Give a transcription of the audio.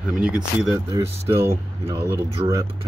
I mean, you can see that there's still, you know, a little drip.